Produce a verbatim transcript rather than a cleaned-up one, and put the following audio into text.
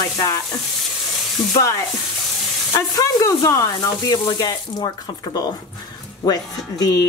Like that. But as time goes on, I'll be able to get more comfortable with the